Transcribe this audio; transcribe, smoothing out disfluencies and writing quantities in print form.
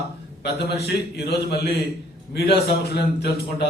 పెద్ద మనిషి ఈ రోజు మళ్ళీ మీడియా సమక్షంలో తెలుసుకుంటా.